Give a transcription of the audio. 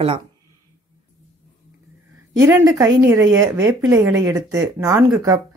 2 கை நிறைய வேப்பிலைகளை எடுத்து 4 கப்.